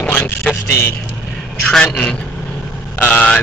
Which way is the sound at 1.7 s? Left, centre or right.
Centre.